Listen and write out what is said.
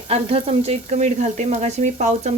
अर्धा चमचा इतकं मीठ घालते. मगाशी मी पाव चमचा.